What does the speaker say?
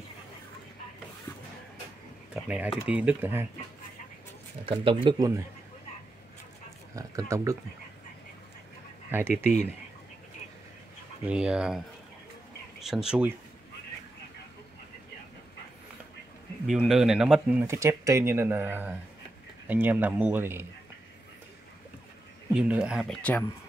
Cặp này ITT Đức này ha, cân tông Đức luôn này, cân tông Đức này. ITT này, rồi Sansui. Pioneer này nó mất cái chép trên cho nên là anh em nào mua thì Pioneer A700.